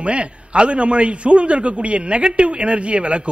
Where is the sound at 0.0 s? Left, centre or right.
Right.